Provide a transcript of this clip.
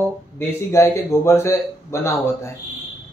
देसी गाय के गोबर से बना होता है।